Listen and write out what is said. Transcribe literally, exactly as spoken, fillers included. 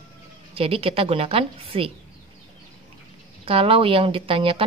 Jadi kita gunakan she. Kalau yang ditanyakan.